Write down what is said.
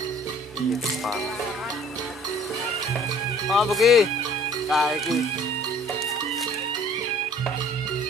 Iya, depan. Apa ki? Kae iki.